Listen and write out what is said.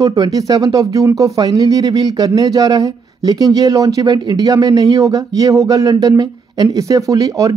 27 of June को finally reveal करने जा रहा है, लेकिन ये लॉन्च इवेंट इंडिया में नहीं होगा, ये होगा लंदन में एंड इसे फुली।